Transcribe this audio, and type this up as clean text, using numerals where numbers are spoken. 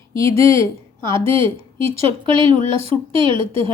இது, அது இச்சொற்களில் உள்ள சுட்டு எழுத்துகள்.